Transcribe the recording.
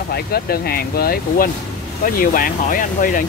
Phải kết đơn hàng với phụ huynh. Có nhiều bạn hỏi anh Huy rằng.